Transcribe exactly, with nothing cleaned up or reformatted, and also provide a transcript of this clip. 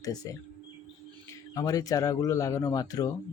আমার এই চারাগুলো লাগানো মাত্র।